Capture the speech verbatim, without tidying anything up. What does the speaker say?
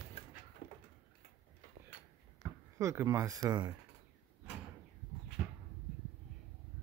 Look at my son.